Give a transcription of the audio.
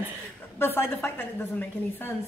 Beside the fact that it doesn't make any sense.